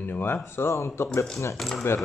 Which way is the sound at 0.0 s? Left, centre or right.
Left.